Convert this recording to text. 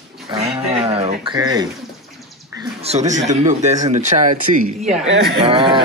Ah, okay. So this is the milk that's in the chai tea. Yeah.